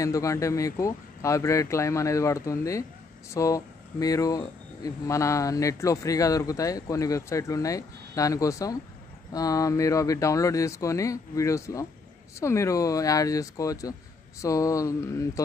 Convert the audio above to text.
ఎందుకంటే మీకు copyright claim అనేది పడుతుంది. సో మీరు మన నెట్లో ఫ్రీగా దొరుకుతాయి, కొన్ని వెబ్సైట్లు ఉన్నాయి, దానికోసం మీరు అవి డౌన్లోడ్ చేసుకొని వీడియోస్లో సో మీరు యాడ్ చేసుకోవచ్చు. సో.